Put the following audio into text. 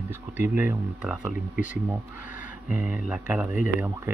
Indiscutible, un trazo limpísimo, la cara de ella, digamos que.